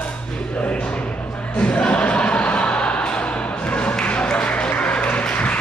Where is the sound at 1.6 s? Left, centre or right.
Left.